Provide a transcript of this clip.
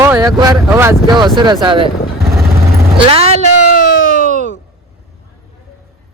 એકવાર અવાજ કેવો સરસ આવે. લાલો.